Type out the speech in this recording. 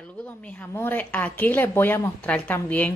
Saludos mis amores, aquí les voy a mostrar también.